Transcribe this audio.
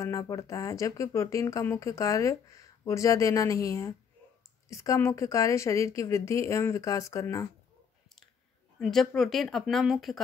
करना पड़ता है, जबकि प्रोटीन का मुख्य कार्य ऊर्जा देना नहीं है। इसका मुख्य कार्य शरीर की वृद्धि एवं विकास करना। जब प्रोटीन अपना मुख्य।